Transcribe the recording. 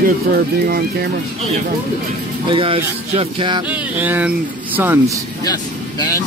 Good for being on camera? Oh, yeah. Hey guys, Jeff Kapp and Sons. Yes, Ben.